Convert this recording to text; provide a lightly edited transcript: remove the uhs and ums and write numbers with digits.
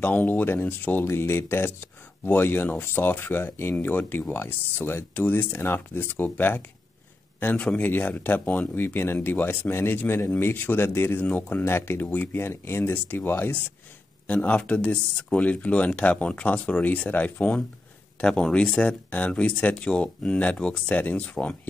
Download and install the latest version of software in your device. So guys, do this, and after this go back, and from here you have to tap on VPN and device management and make sure that there is no connected VPN in this device. And after this, scroll it below and tap on transfer or reset iPhone. Tap on reset and reset your network settings from here.